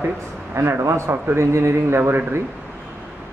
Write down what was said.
And Advanced Software Engineering Laboratory.